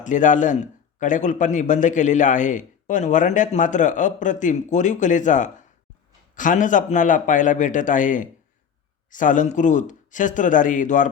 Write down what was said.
आतले दालन कड्या कुलपांनी बंद केलेले आहे, पण वरांड्यात मात्र अप्रतिम कोरीव कलेचा खानच आपणाला पाहायला भेटत आहे. सालंकृत शस्त्रधारी द्वार.